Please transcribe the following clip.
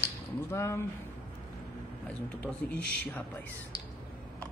Vamos lá. Mais um totozinho. Ixi, rapaz.